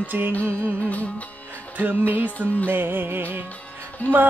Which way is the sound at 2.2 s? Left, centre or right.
Left.